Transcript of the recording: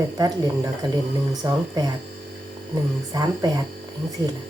ตัดเล่นดอก ก็เล่น 128 138 จั่งซี้ล่ะ